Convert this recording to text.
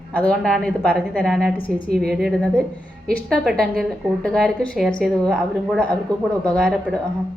അതുകൊണ്ടാണ് ഇത് പറഞ്ഞു തരാനായിട്ട് ചേച്ചി ഈ വീഡിയോ ഇടുന്നത്. ഇഷ്ടപ്പെട്ടെങ്കിൽ കൂട്ടുകാർക്ക് ഷെയർ ചെയ്ത് അവർക്കും കൂടെ ഉപകാരപ്പെടും.